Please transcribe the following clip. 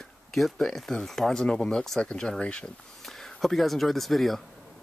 Get the Barnes & Noble Nook second generation. Hope you guys enjoyed this video.